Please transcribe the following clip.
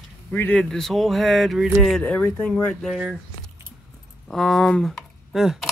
Redid this whole head, redid everything right there.